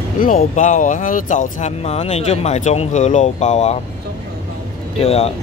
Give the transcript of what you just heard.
肉包啊，他说早餐吗？那你就买综合肉包啊。综合包。对啊。